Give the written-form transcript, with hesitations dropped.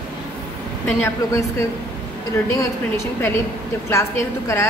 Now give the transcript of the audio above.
मैंने आप लोगों को इसके रीडिंग एक्सप्लेनेशन पहले जब क्लास लिया था तो कराया।